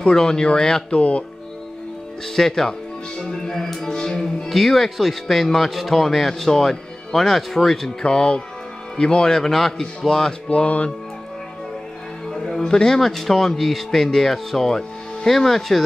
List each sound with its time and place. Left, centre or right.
0.0 s speech: centre
0.9 s speech: left
2.3 s speech: centre
4.5 s speech: centre
8.0 s speech: left
10.5 s speech: left
12.3 s speech: centre